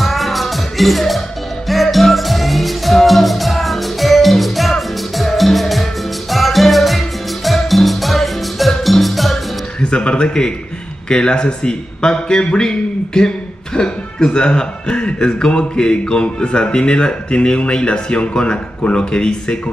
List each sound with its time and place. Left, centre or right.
0.0 s music: centre
9.8 s speech: left